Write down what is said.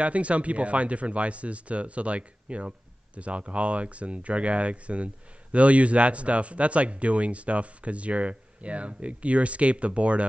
I think some people find different vices to, so like, you know, there's alcoholics and drug addicts, and they'll use that stuff. That's like doing stuff because you escape the boredom.